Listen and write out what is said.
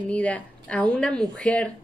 A una mujer.